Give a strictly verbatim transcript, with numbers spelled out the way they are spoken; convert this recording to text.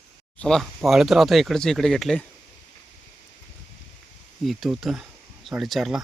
चला, पाळं तर आता इकडेच इकडे घेतले. इथं होतं साडेचारला.